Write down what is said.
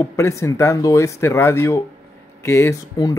Presentando este radio que es un